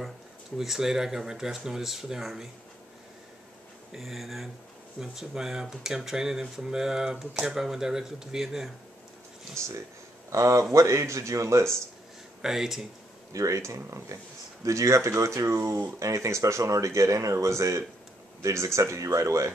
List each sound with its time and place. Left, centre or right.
0.6 s speech: centre
3.9 s speech: centre
10.3 s speech: right
12.4 s speech: centre
13.3 s speech: right